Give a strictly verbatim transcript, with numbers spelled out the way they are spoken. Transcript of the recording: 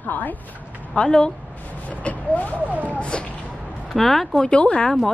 Khỏi, khỏi luôn. Đó, cô chú hả? Mỗi